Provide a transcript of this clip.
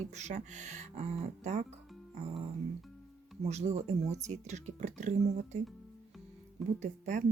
Глибше, так, можливо, емоції трішки притримувати, бути впевненим.